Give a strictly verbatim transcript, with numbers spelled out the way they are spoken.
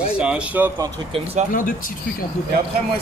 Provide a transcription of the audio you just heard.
C'est un shop, un truc comme ça. Plein de petits trucs un peu. Et après, moi,